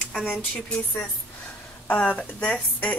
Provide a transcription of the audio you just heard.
And then two pieces of this. It